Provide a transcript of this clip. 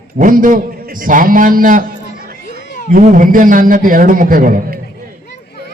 ಒಂದು ಸಾಮಾನ್ಯ, ಇವು ಒಂದೇ ನಾಣ್ಯತೆ ಎರಡು ಮುಖಗಳು.